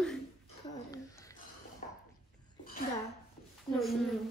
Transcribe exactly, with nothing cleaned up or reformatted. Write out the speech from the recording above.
Care? Da. Nu, nu.